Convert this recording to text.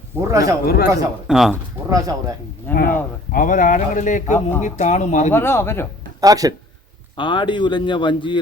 ഒരു പ്രാവശ്യം, ഒരു പ്രാവശ്യം. ആ. ഒരു പ്രാവശ്യം അവരെ. അവരാഴങ്ങളിലേക്ക് മുങ്ങിത്താണു മറിഞ്ഞു. അവരോ? ആക്ഷൻ. ആടിയുലഞ്ഞ വഞ്ചിയിൽ.